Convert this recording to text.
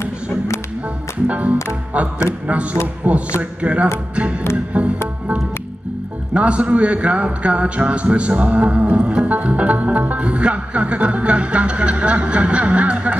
A teď na slovo sekera. Následuje krátká část veselá. Ha, ha, ha, ha, ha, ha, ha, ha, ha, ha.